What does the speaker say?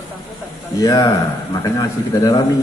Ya, makanya masih kita dalami.